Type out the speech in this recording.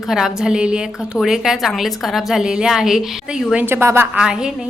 खराब झालेली आहे, थोडे काय चांगलेच खराब झालेले आहे. तर युवेनचे बाबा आहे नाही.